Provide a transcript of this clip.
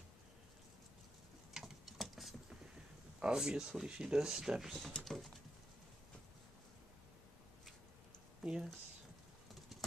Obviously, she does steps. Yes.